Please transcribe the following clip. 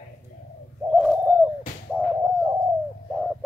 (no speech)